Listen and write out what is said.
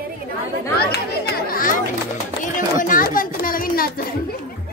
ನಾಲ್ಕು.